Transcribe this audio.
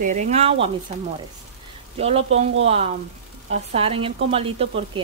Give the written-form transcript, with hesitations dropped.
En agua, mis amores. Yo lo pongo a asar en el comalito porque